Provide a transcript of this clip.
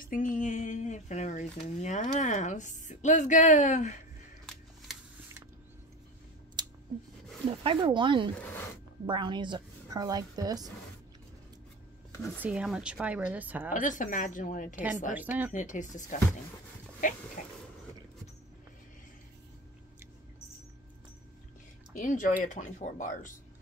Singing it for no reason. Yeah, let's go. The Fiber One brownies are like this. Let's see how much fiber this has. I'll just imagine what it tastes like. 10%. And it tastes disgusting. Okay. You enjoy your 24 bars.